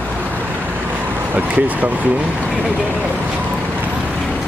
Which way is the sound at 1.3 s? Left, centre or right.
Right.